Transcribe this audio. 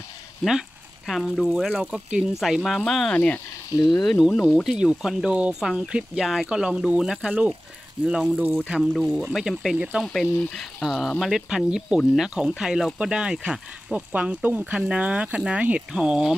นะทำดูแล้วเราก็กินใส่มาม่าเนี่ยหรือหนูหนูที่อยู่คอนโดฟังคลิปยายก็ลองดูนะคะลูกลองดูทำดูไม่จำเป็นจะต้องเป็น เมล็ดพันธุ์ญี่ปุ่นนะของไทยเราก็ได้ค่ะพวกกวางตุ้งคะน้าเห็ดหอม